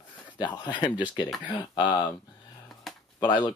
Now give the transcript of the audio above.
No, I'm just kidding. But I look